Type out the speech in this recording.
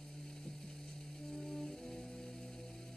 (no speech)